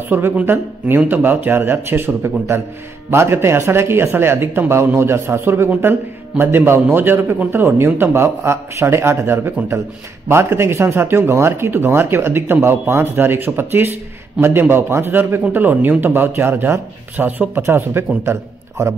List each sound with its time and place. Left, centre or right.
0.1 s speech: right